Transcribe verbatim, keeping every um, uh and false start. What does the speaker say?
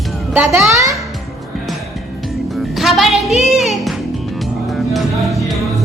দাদা, খাবার রেডি।